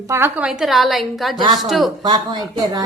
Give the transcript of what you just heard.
పాకం అయితే రాలా ఇంకా, జస్ట్ పాకం అయితే.